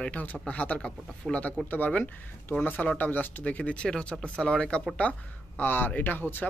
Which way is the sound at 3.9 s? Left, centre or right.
Centre.